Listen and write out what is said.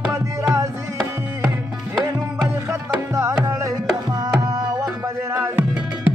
به دې راځي، نوم به دې ختم دا نړۍ کما وخت به دې راځي.